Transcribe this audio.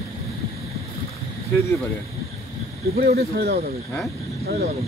ছেড়ে দিতে পারে আর কি। উপরে উঠে ছেড়ে দেওয়া যাবে। হ্যাঁ, ছেড়ে দেওয়া যাবে।